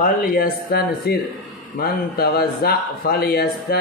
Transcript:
फलयस्तनसिर, मन तवज़्ज़ा।